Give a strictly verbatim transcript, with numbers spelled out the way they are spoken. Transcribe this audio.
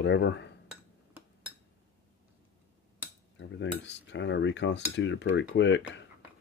Whatever. Everything's kind of reconstituted pretty quick.